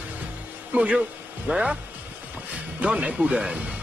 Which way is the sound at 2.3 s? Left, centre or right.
Right.